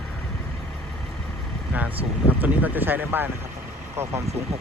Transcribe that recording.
งานสูงครับตัวนี้ก็จะใช้ในบ้านนะครับผมก็ความสูง